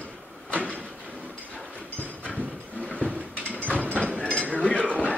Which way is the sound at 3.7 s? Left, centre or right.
Left.